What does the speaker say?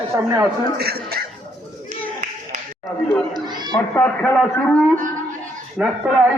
সামনে আসুন। অর্থাৎ খেলা শুরু। নাকতলা।